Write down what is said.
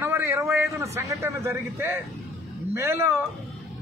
జనవరి 25న సంఘటన జరిగితే మేలో